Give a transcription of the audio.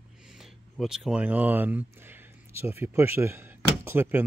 what's going on. So if you push the clip in